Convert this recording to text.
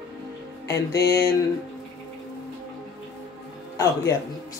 And then, oh yeah.